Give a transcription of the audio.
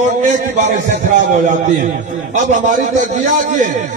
एक ही बारिश से खराब हो जाती है। अब हमारी तरजीहात ये है।